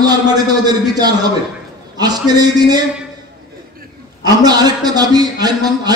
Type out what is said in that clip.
বাংলার মাটিতে ওদের বিচার হবে। আজকের এই দিনে আমরা আরেকটা দাবি আইন।